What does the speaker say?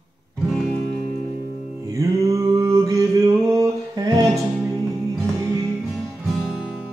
You give your hand to me.